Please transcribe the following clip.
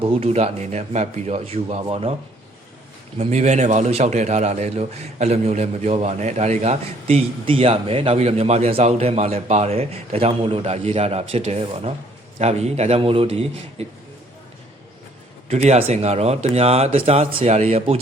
ဗဟုသုတအနေနဲ့မှတ်ပြီးတော့ယူပါပေါ့နော်။မမေးဘဲနဲ့ဘာလို့လျှောက်ထည့်ထားတာလဲလို့အဲ့လိုမျိုးလည်းမပြောပါနဲ့။ဒါတွေကသိသိရမယ်။နောက်ပြီးတော့မြန်မာပြန်စာအုပ်ထဲမှာလည်းပါတယ်။ဒါကြောင့်မို့လို့ဒါရေးထားတာဖြစ်တယ်ပေါ့နော်။ရပြီ။ဒါကြောင့်မို့လို့ဒီဒုတိယအဆင့်ကတော့တခြားဆရာတွေရဲ့ပို့